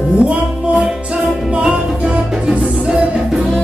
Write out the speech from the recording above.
One more time I got to say.